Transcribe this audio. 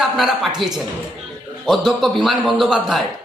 আপনারা পাঠিয়েছেন, অধ্যক্ষ বিমান বন্দ্যোপাধ্যায়।